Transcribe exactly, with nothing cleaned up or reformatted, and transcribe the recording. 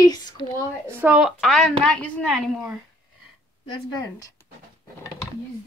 Squat. So I'm not using that anymore. That's bent. Use